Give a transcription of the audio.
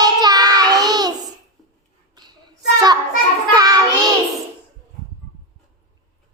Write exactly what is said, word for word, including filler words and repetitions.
चाळीस. सत्तावीस.